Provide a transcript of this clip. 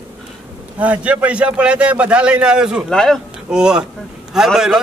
હા, જે પૈસા પડ્યા હતા એ બધા લઈને આવ્યો છું. લાયો? ઓહો, હા.